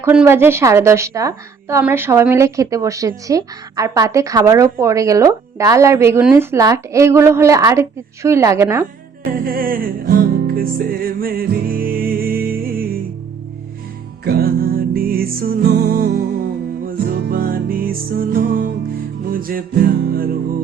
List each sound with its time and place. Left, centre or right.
0.0 s a woman's voice: centre
9.4 s music: right
14.3 s music: right